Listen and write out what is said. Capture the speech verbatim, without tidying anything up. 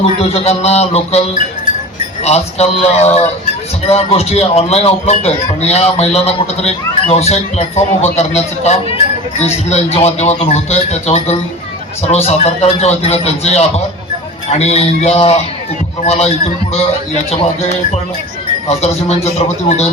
उद्योजकांना लोकल आजकाल अ, सगळ्या गोष्टी ऑनलाईन उपलब्ध आहेत, पण या महिलांना कुठेतरी एक व्यावसायिक प्लॅटफॉर्म उभं करण्याचं काम जे श्रीताईंच्या माध्यमातून होत आहे, त्याच्याबद्दल सर्व सातारकरांच्या वतीनं त्यांचेही आभार. आणि या उपक्रमाला इथून पुढं याच्या मागे पण खासदार श्रीमंत छत्रपती उदय.